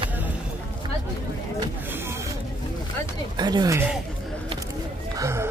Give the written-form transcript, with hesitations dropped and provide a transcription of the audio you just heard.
Aduh.